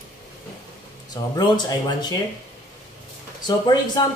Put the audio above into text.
So, bronze ay 1 share. So, for example,